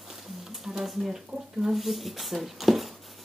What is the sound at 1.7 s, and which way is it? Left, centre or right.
Speech, centre.